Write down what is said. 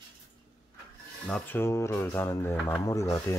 납주를 다는데 마무리가.